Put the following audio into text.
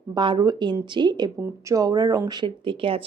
12 ইঞ্চি এবং চওড়ার অংশের দিকে আছে।